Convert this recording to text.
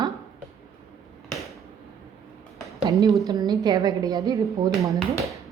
தண்ணி ஊற்றணுன்னே தேவை கிடையாது, இது போதுமானது.